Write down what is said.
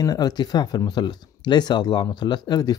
ارتفاع في المثلث، ليس أضلاع المثلث، ارتفاع.